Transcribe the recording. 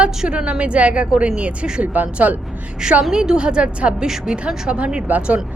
শিরোনামে জায়গা করে নিয়েছে শিল্পাঞ্চল। সামনেই 2026 বিধানসভা নির্বাচন।